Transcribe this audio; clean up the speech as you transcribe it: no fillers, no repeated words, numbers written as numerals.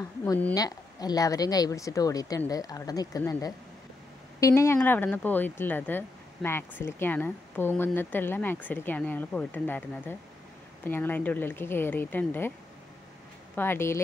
മുന്നേ എല്ലാവരും കൈ പിടിച്ചിട്ട് ഓടിയിട്ടുണ്ട്, അവിടെ നിൽക്കുന്നുണ്ട്. പിന്നെ ഞങ്ങൾ അവിടെ നിന്ന് പോയിട്ടുള്ളത് മാക്സിലേക്കാണ്. പൂങ്കുന്നത്തുള്ള മാക്സിലേക്കാണ് ഞങ്ങൾ പോയിട്ടുണ്ടായിരുന്നത്. അപ്പോൾ ഞങ്ങൾ അതിന്റെ ഉള്ളിലേക്ക് കയറിയിട്ടുണ്ട്. അപ്പോൾ അടിയിൽ